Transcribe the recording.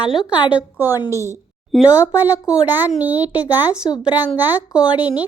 కడుక్కోండి. లోపల కూడా నీట్గా శుభ్రంగా కోడిని.